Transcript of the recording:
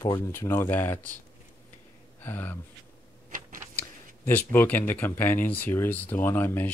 Important to know that this book in the companion series, the one I mentioned.